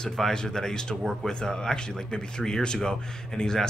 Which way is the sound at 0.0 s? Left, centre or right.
Centre.